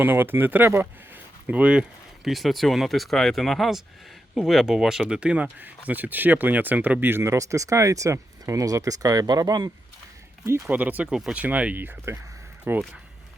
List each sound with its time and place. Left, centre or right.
0.0 s speech: right
10.7 s speech: centre